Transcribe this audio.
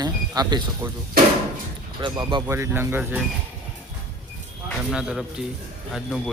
આપી શકો છો. આપણે બાબા ફરીદ લંગર છે, એમના તરફથી આજનું.